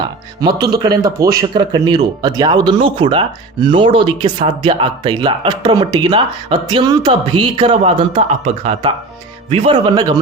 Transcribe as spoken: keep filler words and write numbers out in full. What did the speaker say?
ಮತ್ತೊಂದು ಕಡೆಯಿಂದ ಪೋಷಕರ ಕಣ್ಣೀರು, ಅದ್ಯಾವುದನ್ನೂ ಕೂಡ ನೋಡೋದಿಕ್ಕೆ ಸಾಧ್ಯ ಆಗ್ತಾ ಇಲ್ಲ. ಅಷ್ಟರ ಮಟ್ಟಿಗಿನ ಅತ್ಯಂತ ಭೀಕರವಾದಂಥ ಅಪಘಾತ. ವಿವರವನ್ನು ಗಮನ.